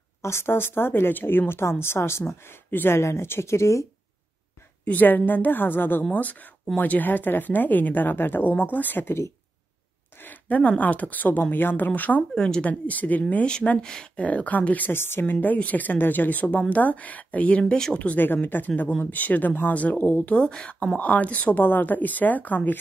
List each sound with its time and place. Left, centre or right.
0.2 s a woman's voice: left
3.0 s speech: left
4.8 s a woman's voice: left
10.2 s speech: left
12.2 s speech: centre
12.6 s speech: left
13.5 s speech: centre
14.2 s speech: left
15.0 s a woman's voice: left
15.4 s speech: left
18.2 s a woman's voice: left
20.3 s speech: centre